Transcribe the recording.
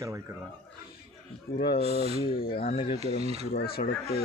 कार्रवाई कर रहा है? पूरा अभी आने के क्रम में पूरा सड़क पे।